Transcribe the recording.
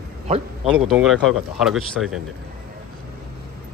はい。あの子どんぐらい可愛かった？原口した時点で。